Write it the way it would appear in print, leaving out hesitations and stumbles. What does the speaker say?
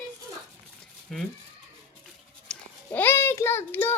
ఏ ఇట్లా.